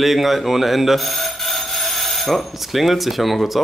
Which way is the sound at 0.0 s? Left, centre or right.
Centre.